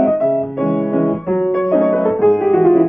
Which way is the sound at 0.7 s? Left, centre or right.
Centre.